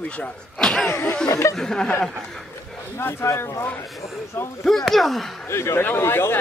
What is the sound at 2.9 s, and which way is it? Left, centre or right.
Speech, left.